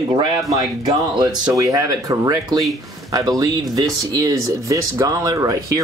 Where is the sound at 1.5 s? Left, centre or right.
Right.